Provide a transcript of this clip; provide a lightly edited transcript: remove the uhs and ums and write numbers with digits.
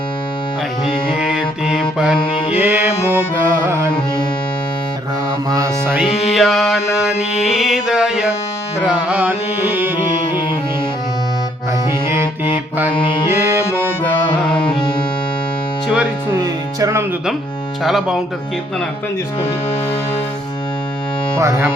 అయ్యేటి పని ఏమో గాని రామ సయ్యాన నీదయ రాణి, అయ్యేటి పని ఏమో గాని. చివరి చరణం చూద్దాం, చాలా బాగుంటుంది కీర్తన, అర్థం చేసుకోండి.